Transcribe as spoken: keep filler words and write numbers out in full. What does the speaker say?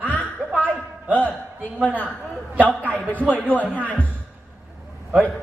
อะ เดี๋ยวไป เออจริงป่ะน่ะเจ้าไก่ไปช่วยด้วยไง เฮ้ย